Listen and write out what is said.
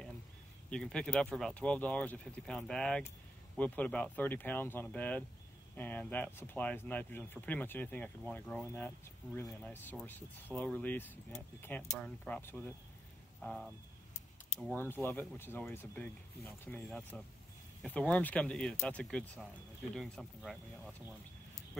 And you can pick it up for about $12 a 50-pound bag. We'll put about 30 pounds on a bed, and that supplies nitrogen for pretty much anything I could want to grow in that. It's really a nice source. It's slow release. You can't burn crops with it. The worms love it, which is always a big, to me, if the worms come to eat it, that's a good sign. Like you're doing something right when you get lots of worms.